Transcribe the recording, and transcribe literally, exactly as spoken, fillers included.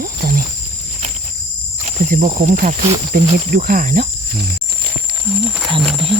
จ้ะนี่ เพิ่นสิบ่ขมค่ะคือเป็นเห็ดยูคาเนาะ อืม ทานบ่ได้.